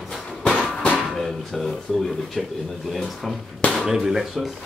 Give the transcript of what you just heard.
And so we have to check the anal glands. Come, very relax first.